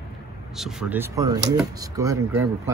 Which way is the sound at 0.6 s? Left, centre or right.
Centre.